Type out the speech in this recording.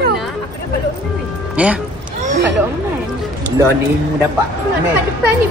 Aku dapat Lokman. Ya. Dapat Lokman. Lah ni mu dapat Lokman. Depan ni.